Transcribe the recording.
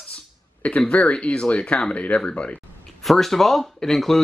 It can very easily accommodate everybody. First of all, it includes